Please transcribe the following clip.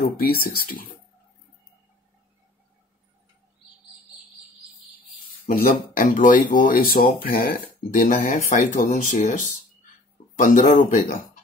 ₹60। मतलब एम्प्लॉय को ESOP है देना है 5000 शेयर्स 15 रुपए का।